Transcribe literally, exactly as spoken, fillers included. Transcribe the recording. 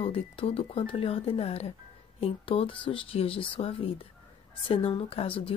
De tudo quanto lhe ordenara, em todos os dias de sua vida, senão no caso de.